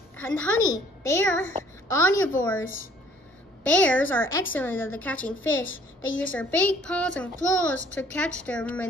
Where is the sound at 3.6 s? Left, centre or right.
Centre.